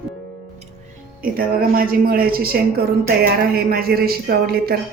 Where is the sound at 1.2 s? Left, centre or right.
Right.